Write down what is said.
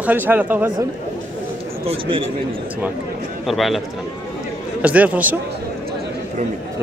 خلي شحال عطاو هاد الحولي؟ عطاو 80. تبارك الله، 4000 درهم. اش داير في الرشو؟ Premier.